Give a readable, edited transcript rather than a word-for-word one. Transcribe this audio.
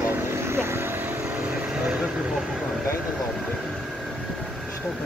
Ja. Rugby in beide landen. Stond.